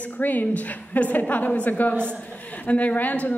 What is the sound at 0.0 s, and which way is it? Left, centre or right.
A woman's voice, left.